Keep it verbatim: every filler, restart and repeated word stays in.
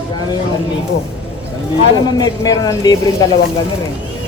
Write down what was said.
Isang libo. Kaya naman may, meron ng libre dalawang ganun eh.